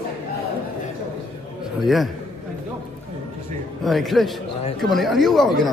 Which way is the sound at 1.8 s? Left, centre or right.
Centre.